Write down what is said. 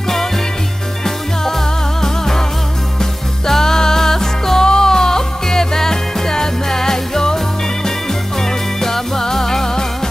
Ikkunaan. Taasko kevättä mä joudun ottamaan?